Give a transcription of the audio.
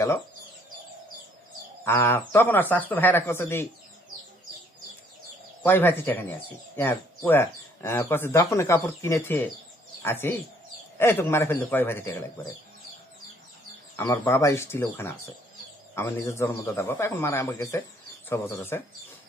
গেল। আর তখন আর স্বাস্থ্য ভাইরা কছে দি কয় ভাইতি টাকা নিয়ে আসি, কছে দাফনে কাপড় কিনে থুয়ে আসি, এই তোকে মারা ফেললে কয় ভাইতি টাকা লাগবে রে? আমার বাবা স্টিলে ওখানে আছে, আমার নিজের জন্মদাতা বাবা, এখন মারা আমার গেছে 6 বছর আছে।